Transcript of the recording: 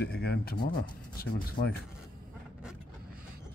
Again tomorrow, see what it's like.